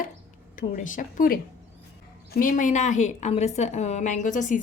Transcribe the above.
थोड्याशा पुऱ्या. मे महिना आहे, आमरस, मँगोचा सीझन.